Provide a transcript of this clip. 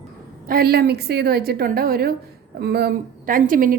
എല്ലാം മിക്സ് ചെയ്ത് വെച്ചിട്ടുണ്ട്. ഒരു 5 മിനിറ്റ്.